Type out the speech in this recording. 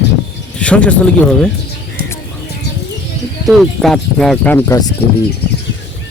সংসার চলে কিভাবে? তো কাম কাজ করি।